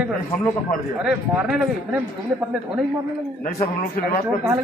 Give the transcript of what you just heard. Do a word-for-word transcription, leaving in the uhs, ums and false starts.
नहीं, हम लोग का फाड़ दिया। अरे मारने लगे, इतने दुबले पतले तो नहीं मारने लगे। नहीं सर, हम लोग से विवाद कर।